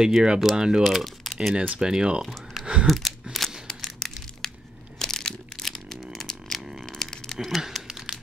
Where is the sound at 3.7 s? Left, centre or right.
Centre.